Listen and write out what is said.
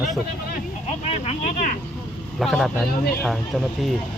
สุข และขณะนั้นทางเจ้าหน้าที่